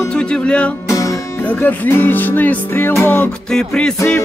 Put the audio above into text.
Удивлял, как отличный стрелок ты призыв.